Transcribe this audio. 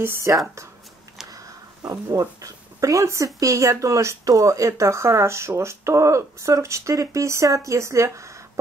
Вот. В принципе, я думаю, что это хорошо, что 44,50, если